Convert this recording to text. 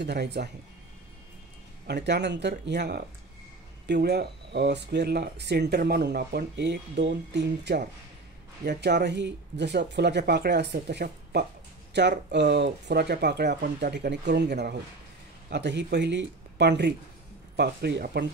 धरायचं आहे आणि त्यानंतर ह्या पिवळ्या स्क्वेअरला सेंटर मानून आपण 1 2 3 4 या चारही जसं फुलाच्या पाकळ्या असतात तशा चार फुलाच्या पाकळ्या आपण त्या ठिकाणी करून घेणार आहोत. आता ही पहिली पांढरी पाकळी आपण.